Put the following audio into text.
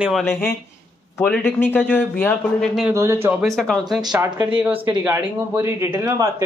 वाले हैं। पॉलिटेक्निक का जो है बिहार पॉलिटेक्निक 2024 का काउंसलिंग स्टार्ट कर दिएगा, उसके रिगार्डिंग में पूरी डिटेल में बात।